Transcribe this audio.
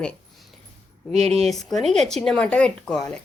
వేడి చేసుకొని ఇక చిన్న మంట పెట్టుకోవాలి.